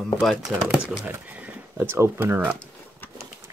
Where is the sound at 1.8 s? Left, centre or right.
Right.